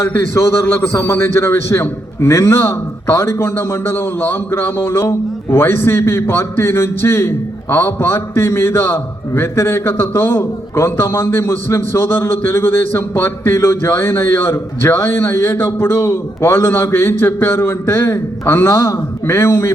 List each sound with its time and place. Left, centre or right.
0.0 s a man's voice: left